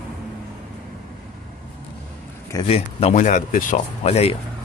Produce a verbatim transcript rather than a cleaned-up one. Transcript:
Quer ver? Dá uma olhada, pessoal. Olha aí, ó.